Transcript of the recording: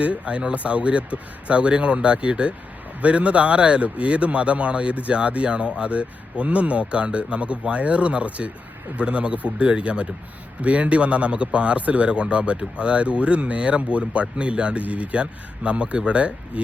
അതിനുള്ള സൗകര്യങ്ങൾ ഉണ്ടാക്കിയിട്ട് വരുന്നത് ആരായാലും ഏത് മതമാണോ ഏത് ജാതിയാണോ അത് ഒന്നും നോക്കാണ്ട് നമുക്ക് വയറ് നിറച്ച് ഇവിടെ നമുക്ക് ഫുഡ് കഴിക്കാൻ പറ്റും. വേണ്ടി വന്നാൽ നമുക്ക് പാർസൽ വരെ കൊണ്ടുപോകാൻ പറ്റും. അതായത് ഒരു നേരം പോലും പട്ടിണി ഇല്ലാണ്ട് ജീവിക്കാൻ നമുക്കിവിടെ.